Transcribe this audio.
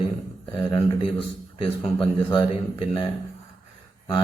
2 teaspoon പഞ്ചസാരയും പിന്നെ.